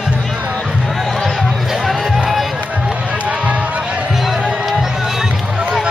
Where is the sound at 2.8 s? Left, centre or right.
Right.